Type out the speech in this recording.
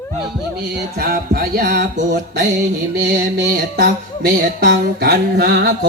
Hi me chabyāputtehi me mettaṃ mettaṃ kaṇhāgotamakehi